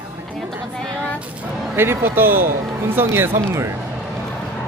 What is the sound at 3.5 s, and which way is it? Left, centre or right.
Speech, right.